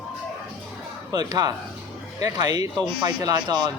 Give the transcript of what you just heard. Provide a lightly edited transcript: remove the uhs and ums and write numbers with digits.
เปิดค่ะ แก้ไขตรงไฟจราจร